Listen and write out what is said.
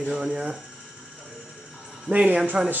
Going, yeah. Mainly I'm trying to